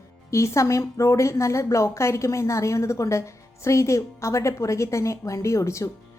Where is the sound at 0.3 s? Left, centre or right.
Left.